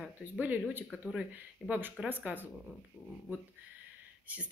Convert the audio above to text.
То есть были люди, которые... И бабушка рассказывала, вот сестра.